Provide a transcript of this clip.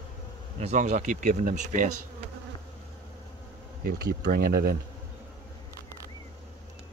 And as long as I keep giving him space, he'll keep bringing it in.